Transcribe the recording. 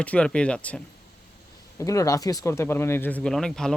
Wire পেয়ে যাচ্ছেন। এগুলো রাফ ইউজ করতে পারবেন, এই ড্রেসগুলো অনেক ভালো।